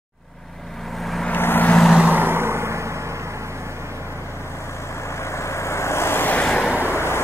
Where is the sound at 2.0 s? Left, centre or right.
Right.